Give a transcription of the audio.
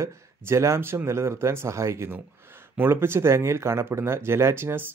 ജലാംശം നിലനിർത്താൻ സഹായിക്കുന്നു. മുളപ്പിച്ച തേങ്ങയിൽ കാണപ്പെടുന്ന ജലാറ്റിനസ്.